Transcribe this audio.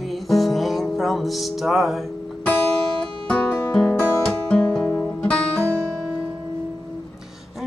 Everything from the start.